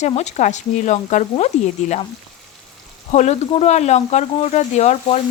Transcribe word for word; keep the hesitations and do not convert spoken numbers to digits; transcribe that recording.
চামচ কাশ্মীরি লঙ্কার গুঁড়ো দিয়ে দিলাম। হলুদ গুঁড়ো আর লঙ্কার গুঁড়োটা দেওয়ার পর।